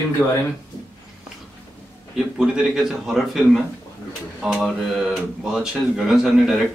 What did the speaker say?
Film के बारे में। ये पूरी तरीके से हॉरर फिल्म है और बहुत अच्छे गगन सर ने डायरेक्ट।